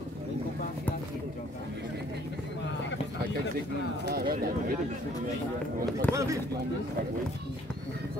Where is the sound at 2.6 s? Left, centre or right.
Left.